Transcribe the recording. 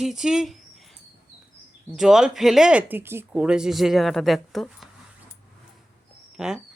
ছি, জল ফেলে তুই কী করেছিস এই জায়গাটা দেখ তো। হ্যাঁ।